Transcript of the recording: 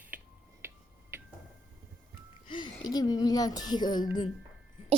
Ege 1 milyon kere öldün.